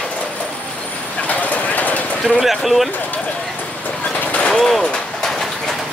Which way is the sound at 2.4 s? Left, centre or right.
Centre.